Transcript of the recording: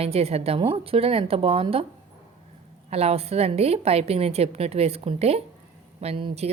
చేసేద్దాము. చూడండి ఎంత బాగుందో, అలా వస్తుందండి పైపింగ్ నేను చెప్పినట్టు వేసుకుంటే మంచిగా.